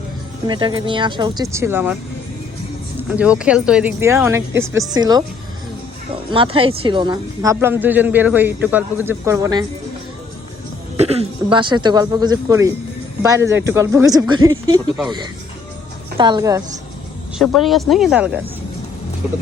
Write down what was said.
মেয়েটাকে নিয়ে আসা উচিত ছিল আমার, যে ও খেলতো এদিক দিয়ে, অনেক স্পেস ছিল, মাথায় ছিল না। ভাবলাম দুজন বের হই, একটু গল্প গুজব করবো না। বাসায় তো গল্প গুজব করি, বাইরে যাই একটু গল্প গুজব করি। ছোট তাল গাছ। তাল গাছ, সুপারি গাছ নাকি তাল গাছ? ছোট।